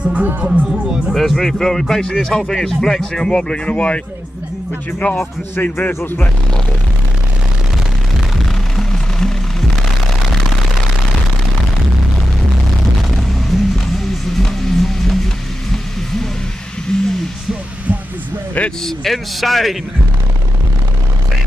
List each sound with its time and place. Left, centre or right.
0.0 s speech: right
0.7 s speech: centre
1.1 s speech: centre; by 4.0 s left
5.6 s a man's voice: left
8.7 s music: centre
13.1 s music: centre
16.9 s a sound: centre
18.9 s a man's voice: centre